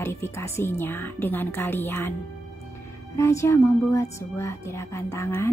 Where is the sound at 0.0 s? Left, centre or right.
Centre.